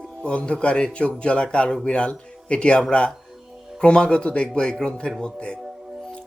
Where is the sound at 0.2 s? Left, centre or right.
Left.